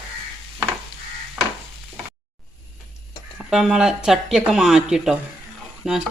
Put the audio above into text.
അപ്പോൾ നമ്മളെ ചട്ടിയൊക്കെ മാറ്റിട്ടോ. നോൺ.